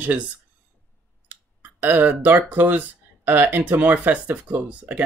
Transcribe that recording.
His dark clothes into more festive clothes. Again.